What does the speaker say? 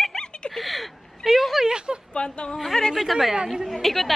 Ayoko, ayoko. Pantang. Naka-record na ba yan? Ikot.